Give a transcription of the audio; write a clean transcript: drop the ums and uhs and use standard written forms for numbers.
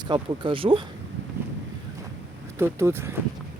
Покажу, хто тут.